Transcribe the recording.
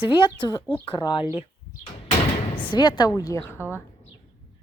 Свет украли. Света уехала.